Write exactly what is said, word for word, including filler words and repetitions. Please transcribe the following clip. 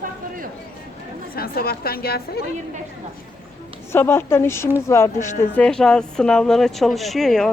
Sen sabahtan gelseydin. Sabahtan işimiz vardı işte. Zehra sınavlara çalışıyor ya.